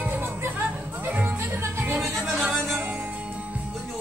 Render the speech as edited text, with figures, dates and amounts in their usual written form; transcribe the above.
Bumili ba naman ng